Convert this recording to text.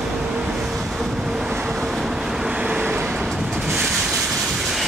(no speech)